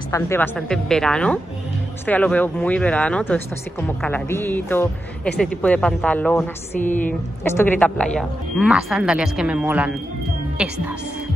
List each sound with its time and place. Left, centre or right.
0.1 s speech: centre
6.8 s a woman's voice: left
7.1 s speech: centre